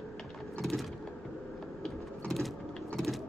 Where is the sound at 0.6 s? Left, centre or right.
Centre.